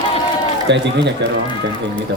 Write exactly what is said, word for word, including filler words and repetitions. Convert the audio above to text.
ใจจริงก็อยากจะร้องเหมือนกันเพลงนี้แต่